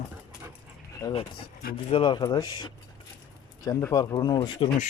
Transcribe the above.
Evet, bu güzel arkadaş kendi parkurunu oluşturmuş.